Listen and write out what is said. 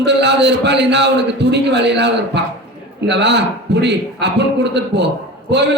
இல்லாத இருப்பான், இல்லைன்னா அவனுக்கு துணிக்கு வழி இல்லாத இருப்பான். இங்க வா புடி அப்படின்னு கொடுத்துட்டு போ. கோவில்.